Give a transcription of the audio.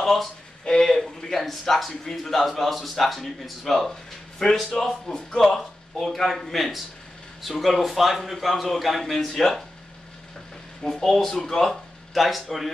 Loss. We're going to be getting stacks of greens with that as well, so stacks of nutrients as well. First off, we've got organic mince. So we've got about 500 grams of organic mince here. We've also got diced onion.